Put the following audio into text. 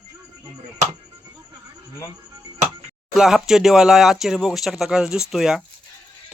मग आपला हापचे देवाला आश्चर्य बघू शकता कसा दिसतो या.